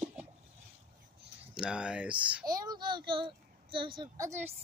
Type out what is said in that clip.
Nice. And we're gonna go to some other.